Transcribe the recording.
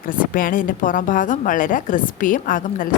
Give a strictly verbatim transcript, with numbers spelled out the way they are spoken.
റെസിപ്പിയാണ്. ഇതിന്റെ പുറം ഭാഗം വളരെ ക്രിസ്പിയും അകം നല്ല.